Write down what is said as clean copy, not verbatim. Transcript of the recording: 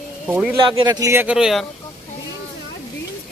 थोड़ी ला के रख लिया करो यार।